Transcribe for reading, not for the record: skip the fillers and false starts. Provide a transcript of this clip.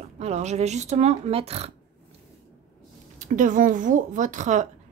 Alors, je vais justement mettre devant vous votre